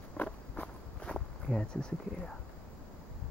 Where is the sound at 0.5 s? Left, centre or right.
Left.